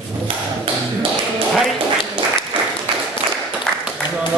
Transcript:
Harry.